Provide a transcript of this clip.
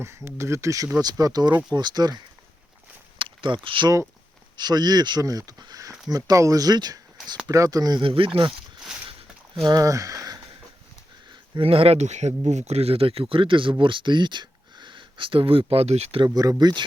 2025 року Остер. Так, що є, що нету. Метал лежить, спрятаний, не видно. Винограду як був укритий, так і укритий, забор стоїть, стави падають, треба робити.